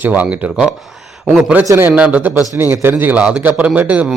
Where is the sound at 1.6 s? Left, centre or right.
Right.